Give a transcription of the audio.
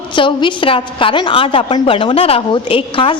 चव विसराच, कारण आज आपण बनवणार आहोत एक खास.